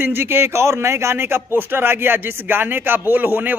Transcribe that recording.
सिंह जी के एक और नए गाने का पोस्टर आ गया, जिस गाने का बोल होने।